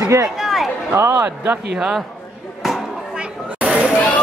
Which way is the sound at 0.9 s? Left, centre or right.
Right.